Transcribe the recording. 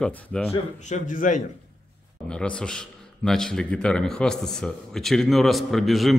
Да? Шеф-дизайнер. Раз уж начали гитарами хвастаться, очередной раз пробежим.